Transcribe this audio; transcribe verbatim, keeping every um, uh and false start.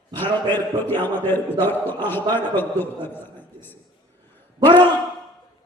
ভারতের প্রতি আমাদের উদাত্ত আহ্বান এবং জোর দাবি জানাইতেছি। বরং।